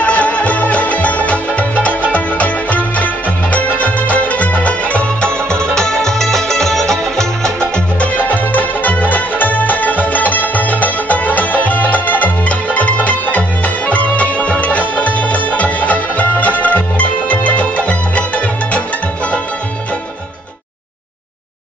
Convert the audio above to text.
(no speech)